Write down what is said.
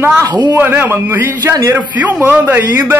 Na rua, né, mano? No Rio de Janeiro, filmando ainda.